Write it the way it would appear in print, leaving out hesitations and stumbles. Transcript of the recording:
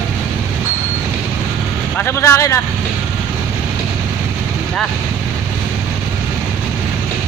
Pasa mo sa akin ha. Ha?